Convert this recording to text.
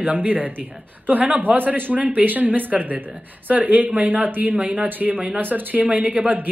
लंबी रहती है। तो है ना, बहुत सारे student patient miss कर देते हैं। सर 1 महीना, 3 महीना, 6 महीना, सर 6 महीने के बाद।